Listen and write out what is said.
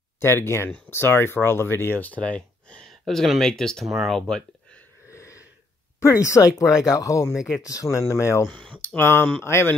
Ted again. Sorry for all the videos today. I was going to make this tomorrow, but pretty psyched when I got home to get this one in the mail. I have a